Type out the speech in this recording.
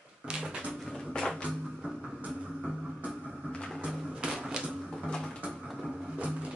(no speech)